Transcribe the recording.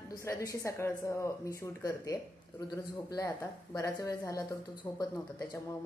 दुसऱ्या दिवशी सकाळचं मी शूट करते. रुद्र झोपलाय आता, बराच वेळ झाला तर तो झोपत नव्हता, त्याच्यामुळे.